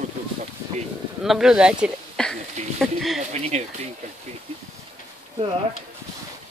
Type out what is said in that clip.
Тут как пень. Наблюдатель. На пень. На пне, пень как пень. Так.